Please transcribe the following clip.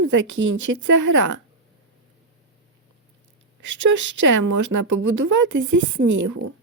Закінчиться гра. Що ще можна побудувати зі снігу?